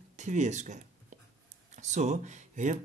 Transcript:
3 square. So here.